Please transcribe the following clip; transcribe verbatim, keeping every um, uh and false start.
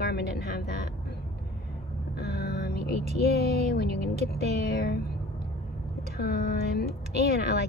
Garmin didn't have that. Um, your E T A, when you're gonna get there, the time, and I like